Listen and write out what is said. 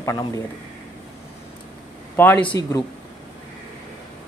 பண்ண முடியாது. Policy group.